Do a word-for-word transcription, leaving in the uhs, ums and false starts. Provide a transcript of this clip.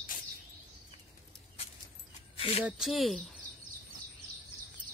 ఇది వచ్చి.